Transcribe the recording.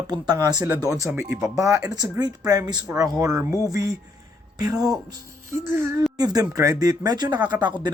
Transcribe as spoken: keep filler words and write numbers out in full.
Punta nga sila doon sa may ibaba and it's a great premise for a horror movie. Pero give them credit, medyo nakakatakot din.